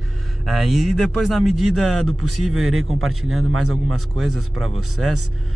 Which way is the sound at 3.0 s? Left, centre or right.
Right.